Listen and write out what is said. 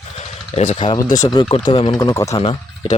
এটা যে খারাপ উদ্দেশ্যে প্রয়োগ করতে হবে এমন কোনো কথা না। এটা।